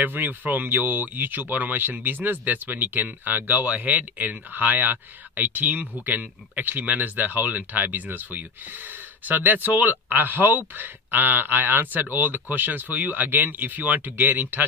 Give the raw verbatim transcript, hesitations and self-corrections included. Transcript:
Revenue from your YouTube automation business, that's when you can uh, go ahead and hire a team who can actually manage the whole entire business for you. So that's all. I hope uh, I answered all the questions for you. Again, if you want to get in touch